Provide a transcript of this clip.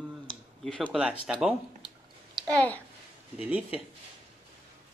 E o chocolate, tá bom? É. Delícia?